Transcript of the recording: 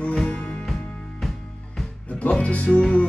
La porte s'ouvre.